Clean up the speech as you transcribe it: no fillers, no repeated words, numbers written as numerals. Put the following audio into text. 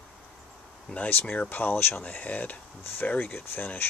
Nice mirror polish on the head. Very good finish.